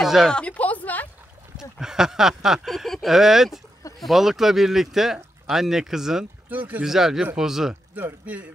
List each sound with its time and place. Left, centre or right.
0.0 s a sound: centre
0.3 s a sound: centre
1.8 s speech: centre
6.5 s speech: right
6.8 s speech: centre
7.9 s a man's voice: right